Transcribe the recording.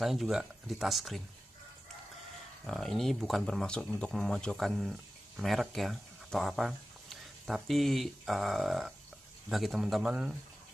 Juga di touchscreen. Ini bukan bermaksud untuk memojokkan merek ya atau apa, tapi bagi teman-teman.